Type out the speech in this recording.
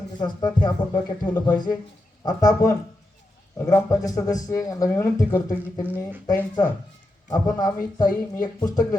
संदेश असतात, हे आपण डोक्यात ठेवलं पाहिजे. आता आपण ग्रामपंचायत सदस्य यांना मी विनंती करतो की त्यांनी ताईंचा आपण आम्ही ताई मी एक पुस्तक.